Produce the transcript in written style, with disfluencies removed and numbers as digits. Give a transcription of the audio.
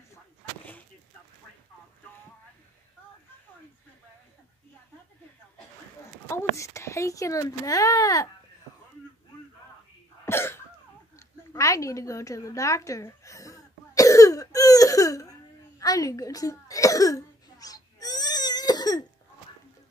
I was taking a nap. I need to go to the doctor. I need to go to.